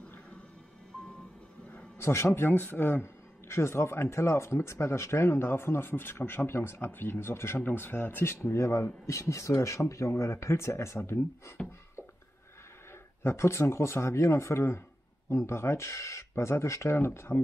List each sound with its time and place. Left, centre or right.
2.0 s speech: left
11.6 s a sound: centre
13.2 s speech: left